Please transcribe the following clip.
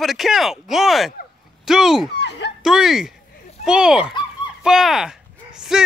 For the count. 1, 2, 3, 4, 5, 6.